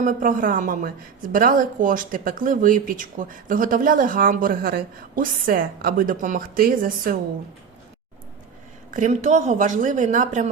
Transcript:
Програмами, збирали кошти, пекли випічку, виготовляли гамбургери – усе, аби допомогти ЗСУ. Крім того, важливий напрямок.